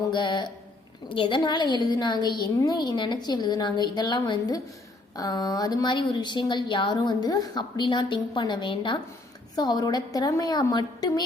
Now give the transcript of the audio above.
அவங்க எதனால் எழுதுனாங்க, என்ன நினச்சி எழுதுனாங்க, இதெல்லாம் வந்து அது மாதிரி ஒரு விஷயங்கள் யாரும் வந்து அப்படிலாம் திங்க் பண்ண வேண்டாம். ஸோ அவரோட திறமையாக மட்டுமே.